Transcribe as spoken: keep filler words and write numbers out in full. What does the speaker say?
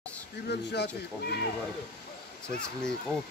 პირველი საათი იყო, რომ ცეცხლი იყო.